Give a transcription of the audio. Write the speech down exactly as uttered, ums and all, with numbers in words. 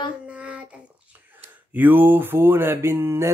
يوفون بالنذر.